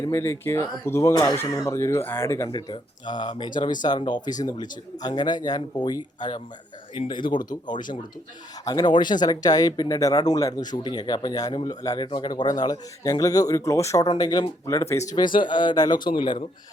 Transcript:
സിനിമയിലേക്ക് പുതുമുഖങ്ങൾ ആവശ്യമുണ്ടെന്ന് പറഞ്ഞൊരു ആഡ് കണ്ടിട്ട് മേജർ രവി സാറിന്റെ ഓഫീസിൽ നിന്ന് വിളിച്ച് അങ്ങനെ ഞാൻ പോയി ഇത് കൊടുത്തു, ഓഡിഷൻ കൊടുത്തു. അങ്ങനെ ഓഡിഷൻ സെലക്ട് ആയി. പിന്നെ ഡെറാഡൂണിലായിരുന്നു ഷൂട്ടിംഗ് ഒക്കെ. അപ്പോൾ ഞാനും ലാലേട്ടനൊക്കെ ആയിട്ട് കുറേ നാൾ ഞങ്ങൾക്ക് ഒരു ക്ലോസ് ഷോട്ട് ഉണ്ടെങ്കിലും പുള്ളിയുടെ face to face dialogues ഒന്നും ഇല്ലായിരുന്നു.